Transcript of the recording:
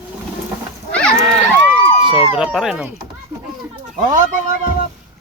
Sobra pa rin, oh. Up, up, up, up, up.